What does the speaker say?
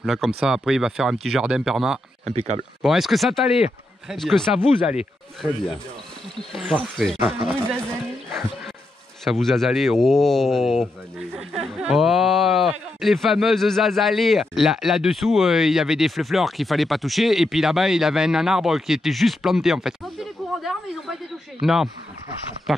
Là, comme ça, après, il va faire un petit jardin perma. Impeccable. Bon, est-ce que ça t'allait? Est-ce que ça vous allait? Très bien. Parfait. Ça vous azalait? Oh, oh, les fameuses azalées. Là-dessous, il y avait des fleurs qu'il fallait pas toucher. Et puis là-bas, il avait un arbre qui était juste planté en fait. Ils ont les courants d'air, mais ils n'ont pas été touchés. Non. Par